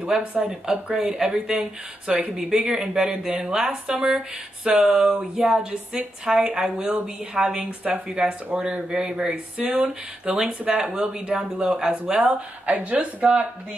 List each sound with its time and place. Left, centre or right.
0.2 s a woman's voice: right
0.5 s a woman's voice: centre; by 13.0 s right
13.2 s a woman's voice: right